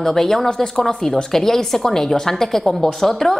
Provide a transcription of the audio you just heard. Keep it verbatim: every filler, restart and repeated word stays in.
Veía unos desconocidos quería irse con ellos antes que con vosotros.